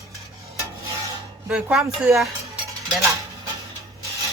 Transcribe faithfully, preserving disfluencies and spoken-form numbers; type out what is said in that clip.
โดยความเชื่อได้ล่ะ